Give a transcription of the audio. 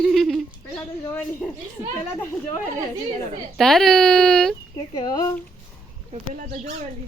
પેલા તો જોવેલી, પેલા તો જોવેલી. તારું. કે હો, પેલા તો જોવેલી.